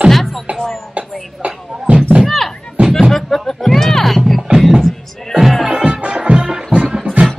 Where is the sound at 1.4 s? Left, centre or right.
Right.